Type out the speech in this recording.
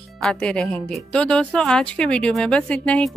आते रहेंगे। तो दोस्तों आज के वीडियो में बस इतना ही।